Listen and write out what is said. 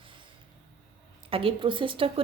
আগে প্রসেসটা।